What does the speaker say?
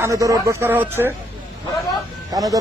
কানে ধরে উঠবস করা হচ্ছে, কানে ধরে।